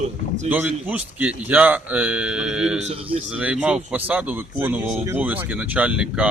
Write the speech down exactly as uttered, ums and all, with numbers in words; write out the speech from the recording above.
До відпустки я е, займав посаду, виконував обов'язки начальника.